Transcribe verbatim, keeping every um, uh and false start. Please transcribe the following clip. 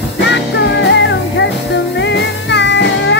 Not gonna let 'em catch the midnight.